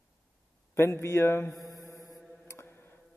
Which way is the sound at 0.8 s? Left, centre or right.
Left.